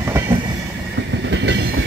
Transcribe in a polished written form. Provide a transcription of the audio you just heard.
(no speech)